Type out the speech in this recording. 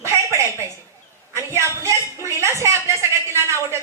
बाहेर पडायला पाहिजे. आणि ही आपल्या महिलाच आहे, आपल्या सगळ्या तिला नाव.